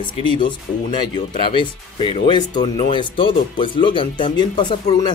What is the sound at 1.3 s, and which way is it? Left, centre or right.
Speech, left.